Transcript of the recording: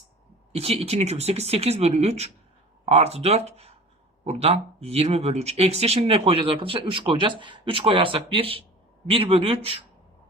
2, 2'nin küpü 8, 8 bölü 3 artı 4. Buradan 20 bölü 3 eksi. Şimdi ne koyacağız arkadaşlar? 3 koyacağız. 3 koyarsak 1, 1 bölü 3.